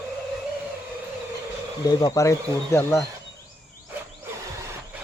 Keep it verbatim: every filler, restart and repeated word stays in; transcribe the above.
Dye ಬಪಾರ ಐತಿ ಪೂರ್ತಿ ಅಲ್ಲ.